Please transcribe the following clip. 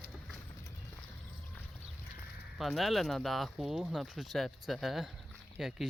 Panele na dachu, na przyczepce, jakieś.